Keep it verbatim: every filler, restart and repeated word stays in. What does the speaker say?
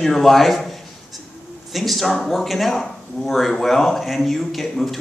Your life, things aren't working out very well, and you get moved to